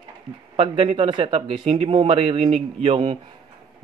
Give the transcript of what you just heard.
Pag ganito na setup guys, hindi mo maririnig yung